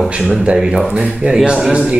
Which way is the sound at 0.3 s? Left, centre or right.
Right.